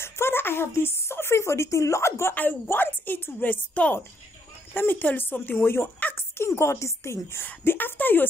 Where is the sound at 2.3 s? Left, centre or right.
Left.